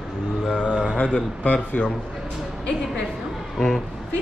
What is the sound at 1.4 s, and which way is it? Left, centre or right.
Speech, left.